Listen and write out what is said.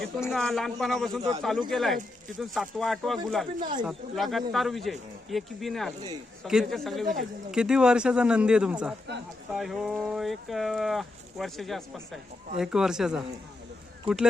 तिथून लहानपणापासून तो चालू केलाय, तिथून सातवा आठवा गुलाल, लगातार विजय, एक बी नाही हरले. सगळेचे सगळे विजय. किती वर्षाचा नंदी आहे तुमचा? आता ह्यो एक वर्षाच्या आसपास आहे. एक वर्षाचा. कुठल्या?